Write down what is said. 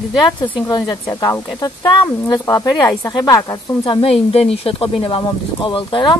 შეგიძლიათ სინქრონიზაცია გაუკეთოთ და ეს ყველაფერი აისახება აქაც. თუმცა მე იმდენი შეტყობინება მომდის ყოველ დღე, რომ.